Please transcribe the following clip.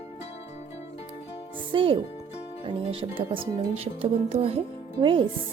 Save. आणि या शब्दापासून नवीन शब्द बनतो आहे वेस.